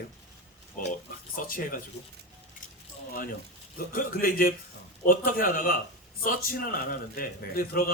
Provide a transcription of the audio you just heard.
뭐 막 서치해가지고. 아니요. 근데 이제 어떻게 하다가 서치는 안 하는데 근데 들어가.